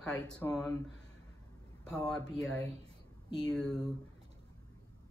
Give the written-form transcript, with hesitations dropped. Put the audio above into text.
Python, Power BI, you.